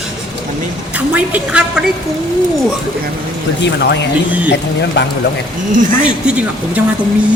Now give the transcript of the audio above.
มันไม่ ทำไมไม่นัดมาได้กู งั้นมันไม่มี พื้นที่มันน้อยไงไอ้ตรงนี้มันบังหมดแล้วไง ไม่ที่จริงอะผมจะมาตรงนี้